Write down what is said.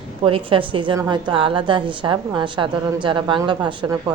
পরীক্ষার সিজন হয়তো আলাদা হিসাব, সাধারণ যারা বাংলা ভাষণে।